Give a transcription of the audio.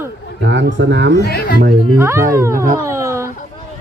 กลางสนามไม่มีใครนะครับ